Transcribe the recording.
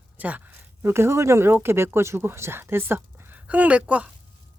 자, 이렇게 흙을 좀 이렇게 메꿔주고, 자, 됐어. 흙 메꿔.